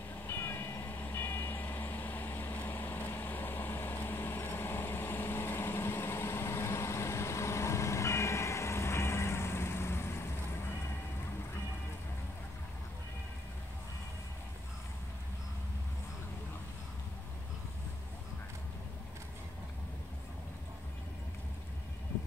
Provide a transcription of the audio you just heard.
(no speech)